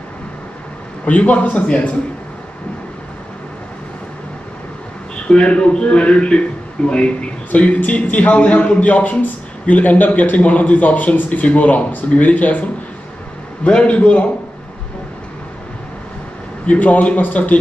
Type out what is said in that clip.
Oh, you got this as the answer. Square root should 2, I think so. So you see how they have put the options? You'll end up getting one of these options if you go wrong. So be very careful. Where do you go wrong? You probably must have taken